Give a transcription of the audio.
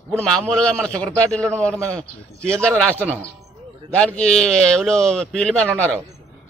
ఇప్పుడు మామూలుగా మన షుగర్ ఫ్యాక్టరీలో మేము చీరధర రాస్తున్నాం, దానికి ఎవరు ఫీల్డ్ మ్యాన్ ఉన్నారు.